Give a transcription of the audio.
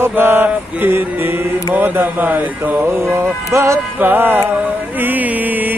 Bakit di mo dama ito? Ba't pa?